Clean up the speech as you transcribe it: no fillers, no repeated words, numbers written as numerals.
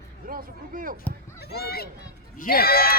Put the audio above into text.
Зразу пробив. Є!